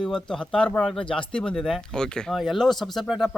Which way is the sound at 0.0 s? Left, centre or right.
Centre.